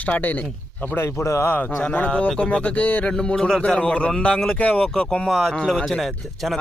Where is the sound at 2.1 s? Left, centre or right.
Left.